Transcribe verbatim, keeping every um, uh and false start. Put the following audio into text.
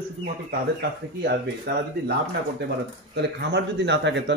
শুধুমাত্র তাদের কাছ থেকেই আসবে। তারা যদি লাভ না করতে পারে, তাহলে খামার যদি না থাকে তাহলে।